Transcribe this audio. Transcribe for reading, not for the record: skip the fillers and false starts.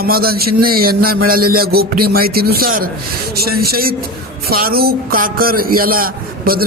समाधान शिंदे यांना मिळालेल्या गोपनीय माहितीनुसार संशयित फारुख काकर याला.